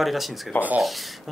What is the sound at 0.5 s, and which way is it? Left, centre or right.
Speech, left.